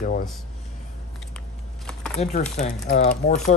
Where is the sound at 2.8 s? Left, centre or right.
Left.